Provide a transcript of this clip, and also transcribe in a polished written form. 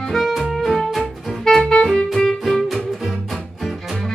(no speech)